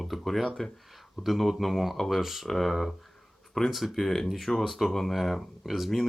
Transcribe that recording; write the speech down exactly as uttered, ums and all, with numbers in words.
Докоряти один одному, але ж, е, в принципі, нічого з того не зміниться.